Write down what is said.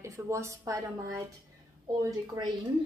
If it was spider mite, all the green.